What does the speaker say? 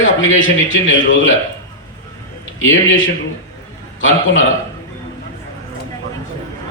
Application ఇచ్చి నెల రోజులే ఏం చేసిండ్రు కనుక్కున్నారా?